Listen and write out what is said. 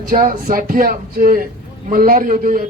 साठी आमचे मल्हार योद्धे या.